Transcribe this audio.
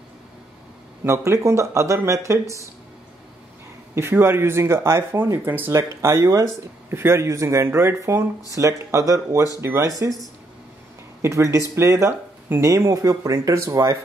Now click on the other methods. If you are using an iPhone, you can select iOS. If you are using an Android phone, select other OS devices. It will display the name of your printer's Wi-Fi.